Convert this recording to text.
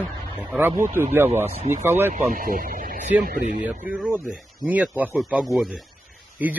Работаю для вас, Николай Панков. Всем привет. Природы нет плохой погоды.